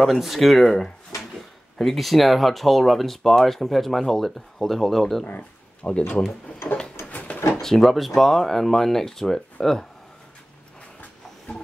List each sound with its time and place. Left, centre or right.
0.0 s speech: centre
5.8 s speech: left
7.1 s a sound: left
7.6 s speech: centre